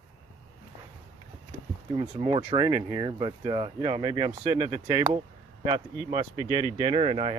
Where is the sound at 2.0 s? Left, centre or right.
Centre.